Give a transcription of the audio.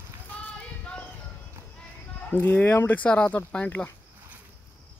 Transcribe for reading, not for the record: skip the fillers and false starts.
ఏమిటికి సార్ ఆతోటి పాయింట్లో.